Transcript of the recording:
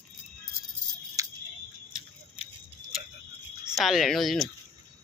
చాలే, నువ్వు తిను.